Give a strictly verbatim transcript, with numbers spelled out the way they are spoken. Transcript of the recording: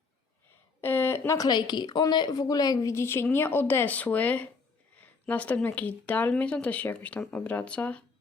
Yy, naklejki. One w ogóle, jak widzicie, nie odesły. Następny jakiś dalmy, to też się jakoś tam obraca.